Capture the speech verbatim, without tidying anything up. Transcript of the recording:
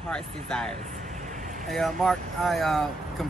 Heart's desires. Hey, uh, Mark, I uh,